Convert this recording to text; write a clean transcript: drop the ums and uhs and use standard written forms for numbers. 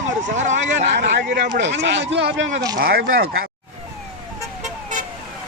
Sir ఆగినప్పుడు మధ్యలో ఆపాం కదా. ఆగిపోయాం.